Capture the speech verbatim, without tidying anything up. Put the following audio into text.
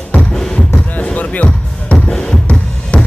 Udah Scorpio.